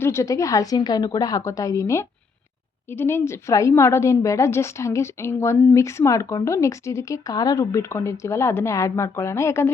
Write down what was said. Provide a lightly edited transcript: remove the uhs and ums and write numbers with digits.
ಇದ್ರ ಜೊತೆಗೆ ಹಲಸಿನಕಾಯಿನೂ ಕೂಡ ಹಾಕೋತಾ ಇದ್ದೀನಿ. ಇದನ್ನೇನು ಫ್ರೈ ಮಾಡೋದೇನು ಬೇಡ, ಜಸ್ಟ್ ಹಾಗೆ ಹಿಂಗೆ ಒಂದು ಮಿಕ್ಸ್ ಮಾಡಿಕೊಂಡು ನೆಕ್ಸ್ಟ್ ಇದಕ್ಕೆ ಖಾರ ರುಬ್ಬಿಟ್ಕೊಂಡಿರ್ತೀವಲ್ಲ ಅದನ್ನೇ ಆ್ಯಡ್ ಮಾಡ್ಕೊಳ್ಳೋಣ. ಯಾಕಂದರೆ.